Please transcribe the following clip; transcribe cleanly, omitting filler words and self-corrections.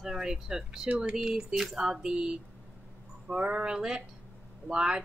I already took two of these. These are the Coralette large